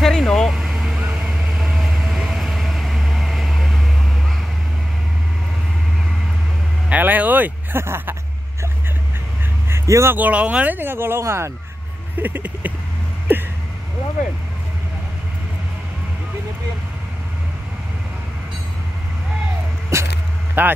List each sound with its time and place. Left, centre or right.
0.0 s vehicle: centre
0.5 s vehicle: centre
6.9 s vehicle: right
7.7 s speech: right
9.7 s vehicle: right
10.1 s speech: right
12.2 s speech: right
19.9 s speech: right
20.6 s speech: right